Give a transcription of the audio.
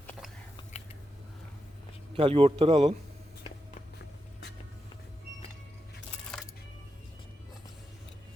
Gel yoğurtları alalım.